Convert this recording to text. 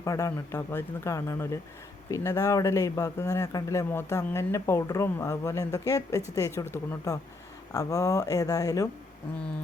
പടമാണ് കേട്ടോ. അപ്പോൾ അതിരുന്ന് കാണണമല്ലോ. പിന്നെ അതാ അവിടെ ലൈബാക്ക് ഇങ്ങനെ കണ്ടില്ലേ, മുഖത്ത് അങ്ങനെ പൗഡറും അതുപോലെ എന്തൊക്കെയാണ് വെച്ച് തേച്ച് കൊടുത്തുക്കണു കേട്ടോ. അപ്പോൾ ഏതായാലും.